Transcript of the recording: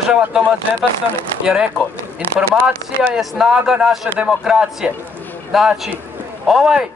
Država Thomas Jefferson je rekao: informacija je snaga naše demokracije. Znači, ovaj